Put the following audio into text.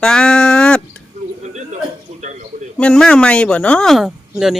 ปาด แม่นมาใหม่บ่เนาะเดี๋ยวนี้